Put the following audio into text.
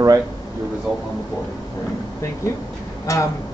Write your result on the board for you. Thank you.